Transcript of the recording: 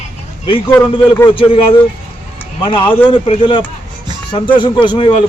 1000కో 2000కో వచ్చేది కాదు. మన ఆదోని ప్రజల సంతోషం కోసమే వాళ్ళు.